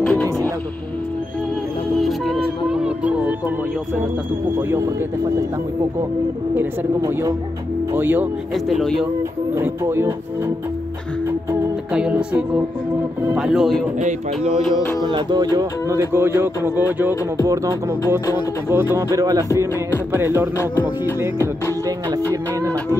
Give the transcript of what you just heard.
El autotune quiere sonar como tú o como yo, pero estás tú poco yo, porque te falta, estás muy poco. Quieres ser como yo, o yo, este lo yo, tú eres pollo. Te callo el hocico, paloyo. Ey, paloyo, con la doyo, no de Goyo, como Goyo, como Bordon, como Boston, tú con Boston, pero a la firme, esa es para el horno, como Gile, que lo tilden a la firme, no es.